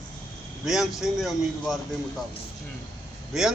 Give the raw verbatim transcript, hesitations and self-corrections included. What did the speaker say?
بے انت سنگھ دے امیدوار دے مقابلے چ۔ بے انت۔